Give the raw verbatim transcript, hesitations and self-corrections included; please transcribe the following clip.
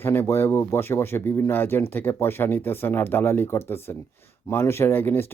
এখানে বয়ে বসে বসে বিভিন্ন এজেন্ট থেকে পয়সা নিতেছেন আর দালালি করতেছেন মানুষের এগেনিস্ট।